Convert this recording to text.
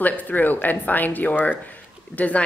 Flip through and find your design.